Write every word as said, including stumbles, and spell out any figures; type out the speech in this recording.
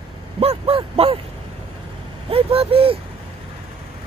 Bark, bark, bark. Hey, puppy.